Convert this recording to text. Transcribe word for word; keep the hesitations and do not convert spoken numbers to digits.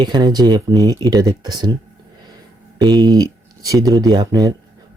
এখানে যে আপনি এটা দেখতেছেন, এই ছিদ্র দিয়ে আপনার।